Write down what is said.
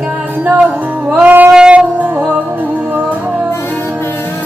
Got no.